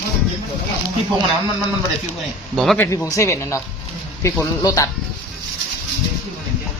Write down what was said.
พริกผงอะนะมันบ่ได้ฟิวนี่ บอกมันเป็นพริกผงเซเว่นนั่นเนาะ พริกผงโลตัส